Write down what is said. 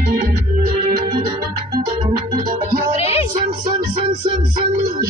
Sun sun sun sun sun.